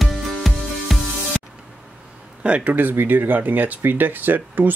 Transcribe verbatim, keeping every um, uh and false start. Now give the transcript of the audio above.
Hi, today's video regarding H P DeskJet two.